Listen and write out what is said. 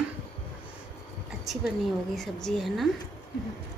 अच्छी बनी होगी सब्जी, है ना।